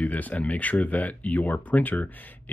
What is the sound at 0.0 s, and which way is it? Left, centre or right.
Speech, left.